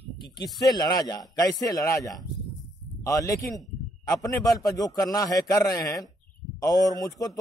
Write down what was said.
कि किससे लड़ा जा, कैसे लड़ा जा, और लेकिन अपने बल पर जो करना है कर रहे हैं। और मुझको तो।